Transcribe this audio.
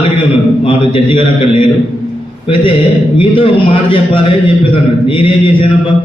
ఉన్నారు, మాట జడ్జి గారు అక్కడ లేరు. అయితే మీతో ఒక మాట చెప్పాలి అని చెప్పేసి అన్నాడు. నేనేం చేశానబ్బా?